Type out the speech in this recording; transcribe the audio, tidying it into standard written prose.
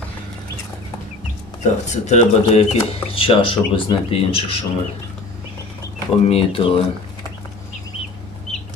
Так, це треба деякий час, щоб знайти інших, що ми помітили.